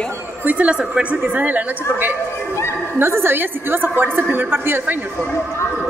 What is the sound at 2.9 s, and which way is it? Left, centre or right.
A woman's voice, right.